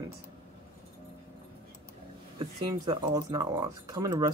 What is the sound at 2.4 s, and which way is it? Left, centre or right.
Speech, centre.